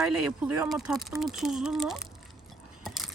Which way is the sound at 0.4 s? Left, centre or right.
Centre.